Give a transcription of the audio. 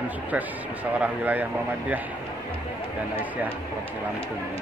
Sukses musyawarah wilayah Muhammadiyah dan Aisyiyah Provinsi Lampung.